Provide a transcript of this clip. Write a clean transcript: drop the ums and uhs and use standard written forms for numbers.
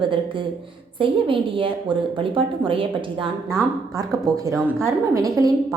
செய்ய வேண்டிய ஒரு வழிபாட்டு முறையை பற்றி தான் நாம் பார்க்க போகிறோம். கர்ம வினைகளின்